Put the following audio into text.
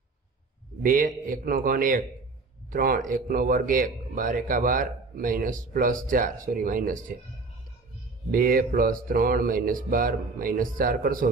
બે એકનો ઘન એક, ત્રણ એકનો વર્ગ એક, 12 એકા 12, minus plus ચાર, સોરી, માઇનસ છે. બે પ્લસ ત્રણ માઇનસ 12 માઇનસ ચાર કરશો.